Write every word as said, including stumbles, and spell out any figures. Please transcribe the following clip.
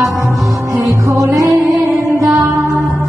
Hej, kolenda.